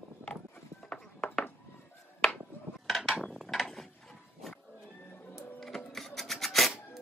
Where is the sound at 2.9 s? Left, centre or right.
Centre.